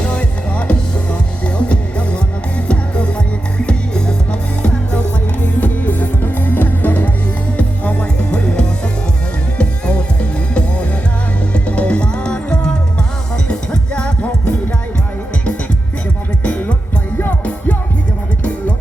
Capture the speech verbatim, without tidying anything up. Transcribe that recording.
น้อยสะกอนก่อนเดี๋ยวนี้น้องนอนเรามีแฟนเราไปพี่ละเรามีแฟนเราไปพี่ละเรามีแฟนเราไป เอาไว้คนรอสบายเอาใจพอละนะเอามาน้องมามาเป็นพันยาของพี่ได้ไหม พี่จะพาไปขึ้นรถไฟโยโยพี่จะพาไปขึ้นรถ